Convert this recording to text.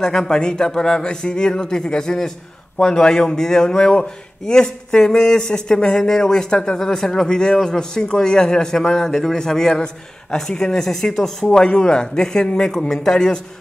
La campanita para recibir notificaciones cuando haya un video nuevo. Y este mes de enero voy a estar tratando de hacer los videos los 5 días de la semana, de lunes a viernes. Así que necesito su ayuda. Déjenme comentarios.